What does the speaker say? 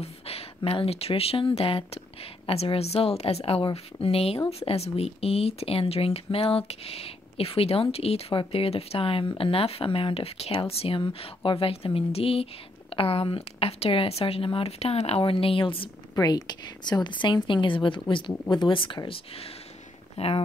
Malnutrition that as a result, as our nails, as we eat and drink milk, if we don't eat for a period of time enough amount of calcium or vitamin D, after a certain amount of time our nails break. So the same thing is with whiskers.